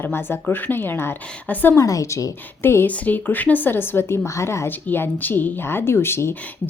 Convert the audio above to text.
माझा कृष्ण येणार असं म्हणायचे. ते श्री कृष्ण सरस्वती महाराज यांची ह्या दिवशी.